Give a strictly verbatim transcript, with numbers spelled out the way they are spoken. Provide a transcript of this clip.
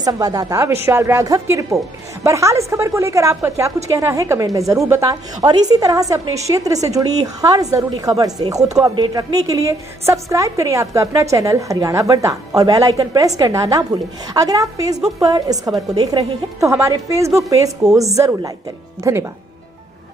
संवाददाता विशाल राघव की रिपोर्ट। बहरहाल इस खबर को लेकर आपका क्या कुछ कहना है कमेंट में जरूर बताएं और इसी तरह से अपने क्षेत्र से जुड़ी हर जरूरी खबर से खुद को अपडेट रखने के लिए सब्सक्राइब करें आपका अपना चैनल हरियाणा वरदान और bell icon press करना ना भूलें। अगर आप फेसबुक पर इस खबर को देख रहे हैं तो हमारे फेसबुक पेज को जरूर लाइक करें। धन्यवाद।